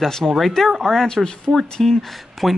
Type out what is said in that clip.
Decimal right there. Our answer is 14.